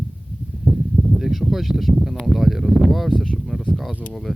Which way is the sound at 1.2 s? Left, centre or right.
Centre.